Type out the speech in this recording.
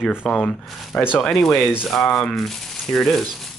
Your phone. All right, so anyways, here it is.